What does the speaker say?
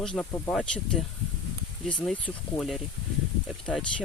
Можна побачити різницю в кольорі. Епітайт ще.